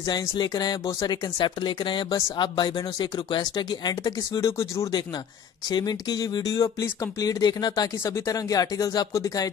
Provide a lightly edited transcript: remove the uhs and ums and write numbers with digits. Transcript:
Design लेकर आए हैं, बहुत सारे कंसेप्ट लेकर आए हैं। बस आप भाई बहनों से एक रिक्वेस्ट है कि एंड तक इस वीडियो को जरूर देखना। 6 मिनट की ये वीडियो है, प्लीज कंप्लीट देखना ताकि सभी तरह के आर्टिकल्स आपको दिखाए।